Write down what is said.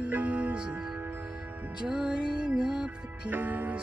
Easy, joining up the pieces.